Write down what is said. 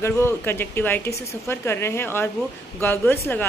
अगर वो कंजक्टिवाइटिस से सफ़र कर रहे हैं और वो गॉगल्स लगा